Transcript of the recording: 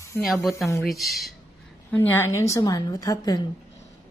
Niabot ang witch. Unya, ano yun sa man? What happened?